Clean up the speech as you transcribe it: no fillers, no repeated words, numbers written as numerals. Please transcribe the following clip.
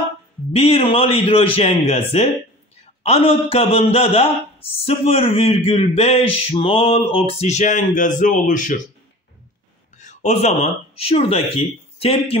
1 mol hidrojen gazı, anot kabında da 0,5 mol oksijen gazı oluşur. O zaman şuradaki tepki